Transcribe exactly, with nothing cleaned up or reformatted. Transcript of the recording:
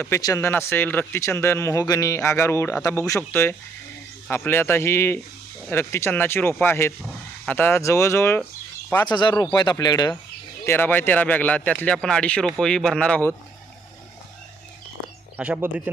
सफेद चंदन असेल, रक्तीचंदन, मोहगणी, आगारवूड. आता बघू शकतोय आपले आता ही रक्तीचंदनाची रोपं आहेत. आता जवळजवळ पाच हजार रोपं आहेत आपल्याकडं तेरा बाय तेरा बॅगला. त्यातली आपण अडीचशे रोपं ही भरणार आहोत अशा पद्धतीनं.